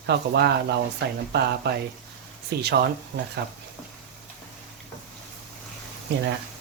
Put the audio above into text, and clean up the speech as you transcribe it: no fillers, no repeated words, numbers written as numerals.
เท่ากับว่าเราใส่น้ำปลาไป 4 ช้อนนะครับ นี่นะ